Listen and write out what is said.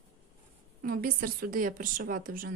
Ну, бісер сюди я пришивати вже.